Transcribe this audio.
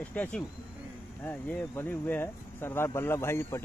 Statue ये बने हुए हैं सरदार वल्लभ भाई पटेल।